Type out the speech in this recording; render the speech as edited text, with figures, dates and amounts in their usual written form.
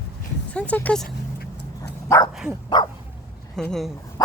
산책하자.